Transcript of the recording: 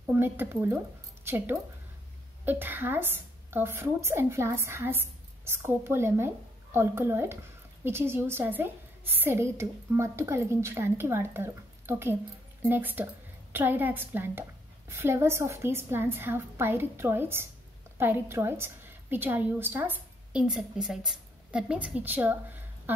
ఉమ్మెత్త పూలు చెట్టు. It has fruits and flowers has scopolamine alkaloid which is used as a sedative, మత్తు కలిగించడానికి వాడతారు. Okay, next Tridax plant. Flowers of these plants have pyrethroids which are used as insecticides. That means which are